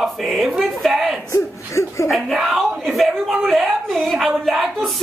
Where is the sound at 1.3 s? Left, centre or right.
Left.